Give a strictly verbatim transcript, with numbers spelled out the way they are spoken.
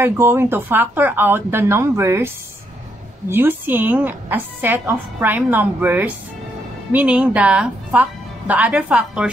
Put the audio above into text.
Are going to factor out the numbers using a set of prime numbers, meaning the fact the other factors.